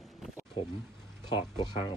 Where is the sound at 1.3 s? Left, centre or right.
Centre.